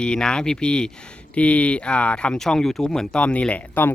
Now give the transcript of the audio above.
ๆนะพี่ๆที่ทำช่อง YouTube เหมือนต้อมนี่แหละต้อม